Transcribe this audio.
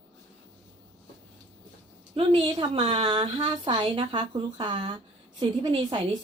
รุ่นนี้ทำมา 5 ไซส์นะคะ คุณลูกค้า สีที่เพนีใส่นี่